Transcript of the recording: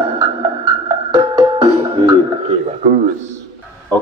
Oke, bagus.